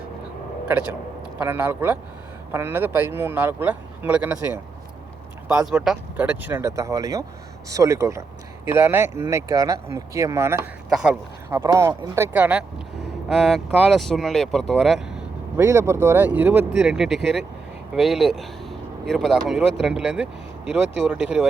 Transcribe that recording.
கிடச்சிரும். 12 நாளுக்குள்ளே, 12 13 நாளுக்குள்ளே உங்களுக்கு என்ன செய்யும், பாஸ்போர்ட்டாக கிடச்சிருன்ற தகவலையும் சொல்லிக்கொள்கிறேன். இதான இன்றைக்கான முக்கியமான தகவல். அப்புறம் இன்றைக்கான கால சூழ்நிலையை பொறுத்தவரை, வெயிலை பொறுத்தவரை 22 டிகிரி வெயில் இருப்பதாகவும், 22லேருந்து 21 டிகிரி.